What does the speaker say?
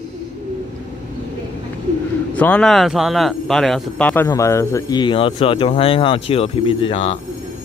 双南8点28分钟8是102次中山银行7楼 PP 之家。